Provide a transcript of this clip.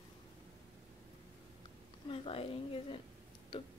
My lighting isn't the